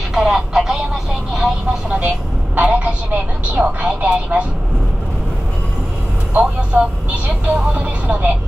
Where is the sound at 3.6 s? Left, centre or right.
Right.